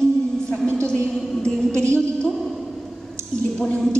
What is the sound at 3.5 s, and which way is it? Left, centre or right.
Speech, centre.